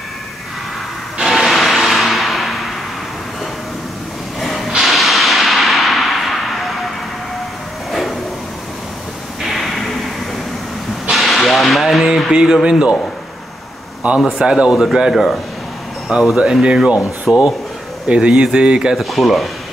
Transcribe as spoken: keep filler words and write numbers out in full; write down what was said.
There are many big windows on the side of the dredger of the engine room, so it's easy get cooler.